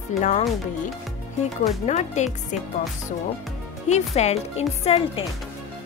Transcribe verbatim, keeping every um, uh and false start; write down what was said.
Long beak, he could not take sip of soup. He felt insulted.